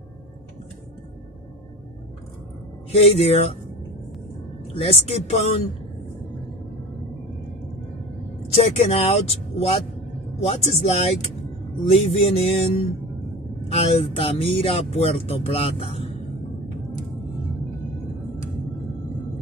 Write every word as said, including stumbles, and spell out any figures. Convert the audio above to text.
Hey there, let's keep on checking out what what is like living in Altamira, Puerto Plata.